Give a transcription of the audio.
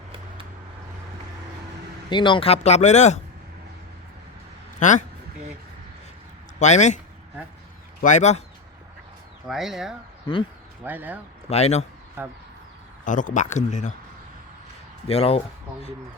นิ่งนองขับกลับเลยเด้อ ฮะ โอเค ไหวไหม ฮะ ไหวปะ ไหวแล้ว หืม ไหวแล้ว ไหวเนาะ ครับ เอารถกระบะขึ้นเลยเนาะ เดี๋ยวเรา กองดิน